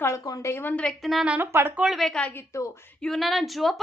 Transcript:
ಕಳ್ಕೊಂಡೆ, ಈ ಒಂದು ವ್ಯಕ್ತಿನ ನಾನು ಪಡ್ಕೊಳ್ಬೇಕಾಗಿತ್ತು, ಇವ್ರನ್ನ ನಾನು.